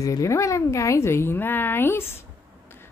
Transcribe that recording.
Guys, very nice.